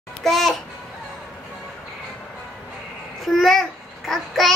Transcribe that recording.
그만 가까이.